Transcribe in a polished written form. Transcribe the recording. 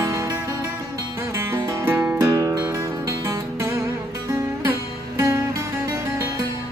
(no speech)